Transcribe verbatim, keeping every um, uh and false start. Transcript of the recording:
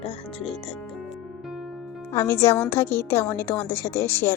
জুড়েই থাকবেন। আমি যেমন থাকি তেমনই তোমাদের সাথে শেয়ার।